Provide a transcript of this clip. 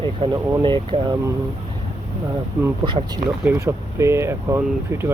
এখানে অনেক পোশাক ছিল। বেবি শপে এখন 50।